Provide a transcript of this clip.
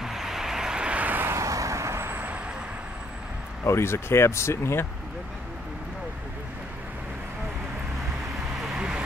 Oh, these are cabs sitting here?